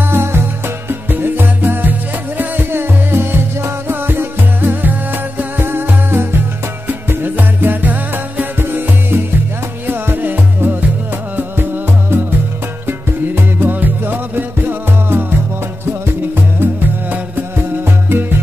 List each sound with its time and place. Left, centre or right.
0.0 s music: right
12.8 s music: right
16.5 s music: right